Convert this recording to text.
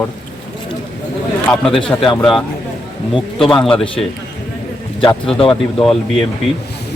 আপনাদের সাথে আমরা মুক্ত বাংলাদেশে জাতীয়তাবাদী দল বিএনপি।